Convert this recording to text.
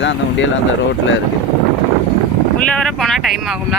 தான் அந்த உண்டியல் அந்த ரோட்டில் இருக்குது. உள்ளே வர போனால் டைம் ஆகும்ல.